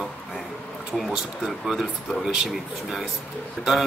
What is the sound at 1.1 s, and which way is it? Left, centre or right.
Speech, centre.